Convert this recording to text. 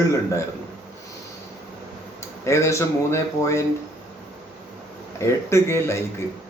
ഉണ്ടായിരുന്നു. ഏകദേശം 3.8K like.